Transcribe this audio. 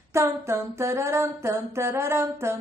Tan, tan, tararam, tan, tararam, tan.